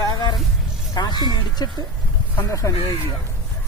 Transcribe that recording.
കലാകാരൻ കാശ് മേടിച്ചിട്ട് സന്തോഷം അനുഭവിക്കുക.